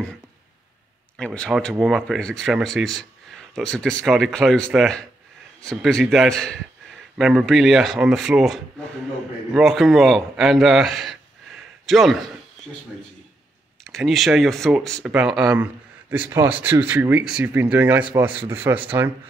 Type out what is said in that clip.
It was hard to warm up at his extremities. Lots of discarded clothes there. Some busy dad memorabilia on the floor. Rock and roll, baby. Rock and roll. And John, Yes, matey. Can you share your thoughts about this past 2-3 weeks you've been doing ice baths for the first time?